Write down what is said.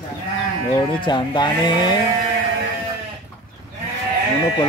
Oh, ini jantane. Ngono.